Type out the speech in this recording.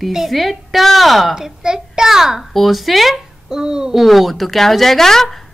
T से ट, ओ से ओ, तो क्या हो जाएगा?